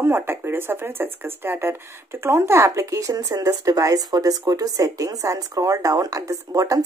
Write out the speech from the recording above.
More tech videos. So friends, let's get started. To clone the applications in this device, for this go to settings and scroll down. At the bottom.